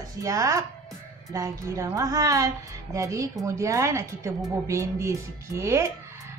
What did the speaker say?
Siap. Lagi dah mahal. Jadi kemudian kita bubuh bendi sikit.